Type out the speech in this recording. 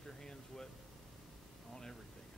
Your hands wet on everything.